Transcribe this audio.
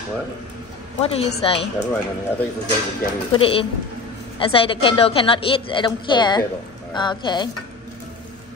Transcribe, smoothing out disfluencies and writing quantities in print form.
What? What do you say? Never mind, honey. I think it's the same can't eat. Put it in. I say the candle cannot eat. I don't care. Oh, candle. All right. Okay.